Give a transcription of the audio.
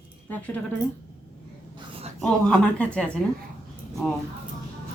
100 টাকাটা দে। ও আমার কাছে আছে না? ও।